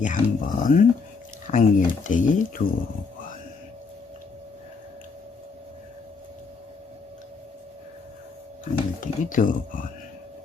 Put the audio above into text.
한 번, 한길뜨기 두 번, 한길뜨기 두 번.